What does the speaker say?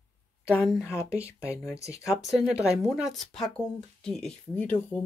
Dann habe ich bei 90 Kapseln eine 3-Monats-Packung, die ich wiederum